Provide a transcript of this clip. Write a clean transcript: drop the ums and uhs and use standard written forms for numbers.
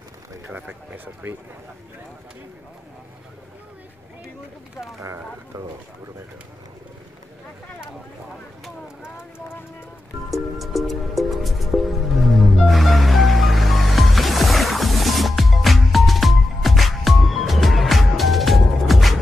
Lagi klepek nih sepi. Nah, tuh burungnya tuh.